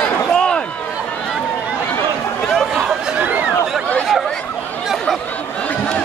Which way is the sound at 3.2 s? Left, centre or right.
Right.